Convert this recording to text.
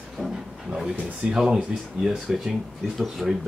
Now you can see how long is this ear scratching. This looks very bad.